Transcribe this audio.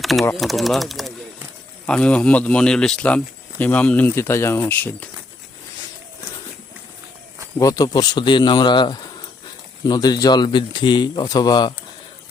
রহমতুল্লাহ। আমি মোহাম্মদ মনিরুল ইসলাম, ইমাম নিমতিতা জামে মসজিদ। গত পরশুদিন আমরা নদীর জল বৃদ্ধি অথবা